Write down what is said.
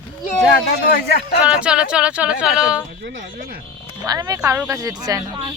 চলো চলো চলো চলো চলো। মানে মেয়ে কারোর কাছে যেতে চায় না।